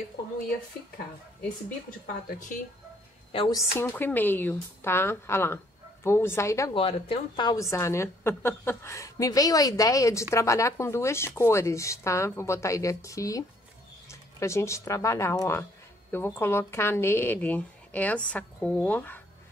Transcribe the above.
Como ia ficar. Esse bico de pato aqui é o 5,5, tá? Olha lá. Vou usar ele agora, tentar usar, né? Me veio a ideia de trabalhar com duas cores, tá? Vou botar ele aqui pra gente trabalhar, ó. Eu vou colocar nele essa cor.